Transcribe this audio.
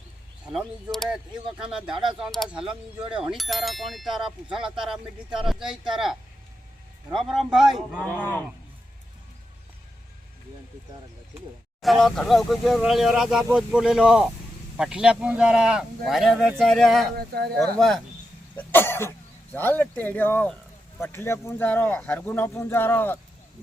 સલોમી જોડે તે વખમે દાડા ચોંદા સલોમી જોડે હણી તારા કોણી તારા પૂછાળા તારા મીઠી તારા જય તારા. રામ રામ ભાઈ. રાજા ભોજ બોલેલો પટલ્યા પૂંજારા વાર્યા વેચાર્યા ઓરવા ચાલ ટેડ્યો પટલે પૂંજારો હરગુનો પૂંજારો.